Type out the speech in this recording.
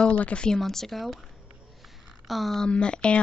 Like a few months ago. And